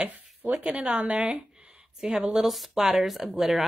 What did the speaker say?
Flicking it on there so you have a little splatters of glitter.